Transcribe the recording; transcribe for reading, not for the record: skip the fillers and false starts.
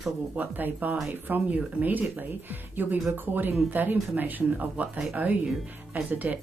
For what they buy from you immediately, you'll be recording that information of what they owe you as a debt.